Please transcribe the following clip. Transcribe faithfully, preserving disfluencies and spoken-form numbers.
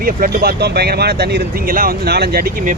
Flood பார்த்தோம், பயங்கரமான தண்ணி இருந்துச்சு. இங்கெல்லாம் வந்து நாலஞ்சு அடிக்கு.